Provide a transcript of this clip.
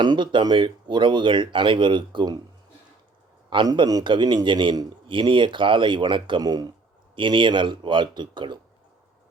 அன்பு தமிழ் உறவுகள் அனைவருக்கும் அன்பன் கவிநெஞ்சனின் இனிய காலை வணக்கமும் இனிய நல் வாழ்த்துக்களும்.